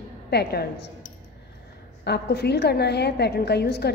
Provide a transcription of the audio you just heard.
Patterns. आपको feel करना है पैटर्न का यूज़।